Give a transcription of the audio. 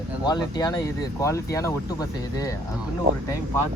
குவாலிட்டியான இது, குவாலிட்டியான ஒட்டு பசை இது அப்படின்னு ஒரு டைம் பார்த்து.